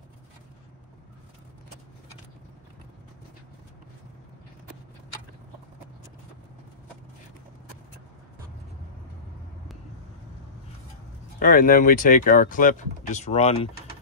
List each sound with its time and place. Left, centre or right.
11.3 s speech: left